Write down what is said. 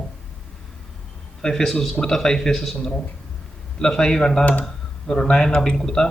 5 faces கொடுத்தா 5 faces வந்துடும். இல்லை 5 வேண்டாம், ஒரு 9 அப்படின்னு கொடுத்தா.